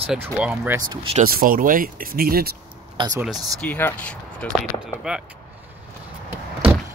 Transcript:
Central armrest, which does fold away if needed, as well as a ski hatch, which does lead into the back.